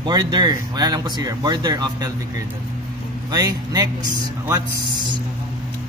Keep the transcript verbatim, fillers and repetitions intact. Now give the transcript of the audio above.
Border. Wala lang posterior. Border of pelvic girdle. Okay, next. What's